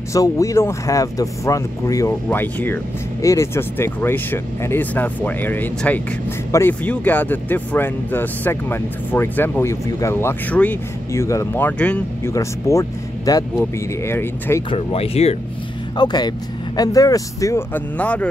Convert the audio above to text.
So we don't have the front grille right here. It is just decoration and it's not for air intake. But if you got a different segment, for example, if you got luxury, you got a margin, you got a sport, that will be the air intaker right here. Okay, and there is still another